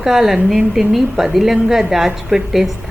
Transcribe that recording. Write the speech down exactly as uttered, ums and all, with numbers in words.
పుస్తకాలన్నింటినీ పదిలంగా దాచిపెట్టే.